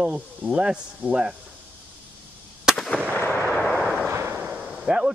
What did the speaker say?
Less left. That looks